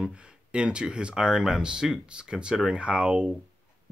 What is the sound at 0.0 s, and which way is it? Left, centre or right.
Speech, right.